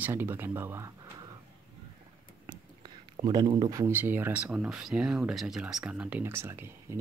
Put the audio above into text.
Di bagian bawah. Kemudian untuk fungsi rest on off-nya udah saya jelaskan, nanti next lagi. Ini.